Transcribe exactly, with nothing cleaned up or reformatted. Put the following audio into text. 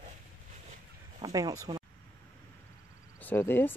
I bounce when I... So this